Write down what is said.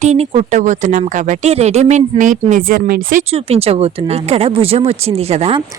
కుట్టబోతున్నాం కాబట్టి readymade night measurements చూపించబోతున్నాను. ఇక్కడ భుజం వచ్చింది కదా,